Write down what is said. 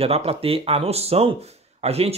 Já dá para ter a noção. A gente